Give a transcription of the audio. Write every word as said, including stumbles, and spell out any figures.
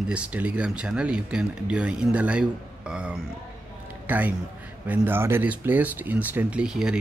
This Telegram channel, you can do in the live um, time when the order is placed, instantly here.